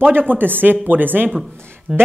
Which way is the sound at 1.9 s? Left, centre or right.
Centre.